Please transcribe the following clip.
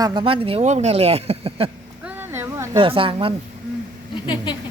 น้ำมันอยู่นี่โอ้ยมึงนั่นแหละ ก็นั่นแหละว่า เออสร้างมัน